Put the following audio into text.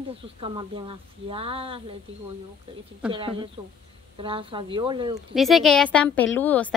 De sus camas bien aseadas, les digo yo, que siquiera eso, gracias a Dios, le digo que Dice que ya están peludos.